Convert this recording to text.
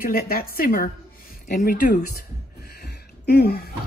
To let that simmer and reduce.